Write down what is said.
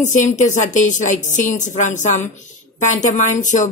Seemed to Satish like scenes from some pantomime show.